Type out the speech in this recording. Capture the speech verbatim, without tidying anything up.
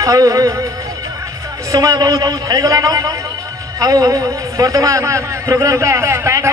ଆଉ ସମୟ ବହୁତ ହେଇଗଲାନ, ଆଉ ବର୍ତ୍ତମାନ ପ୍ରୋଗ୍ରାମଟା ଷ୍ଟାର୍ଟ।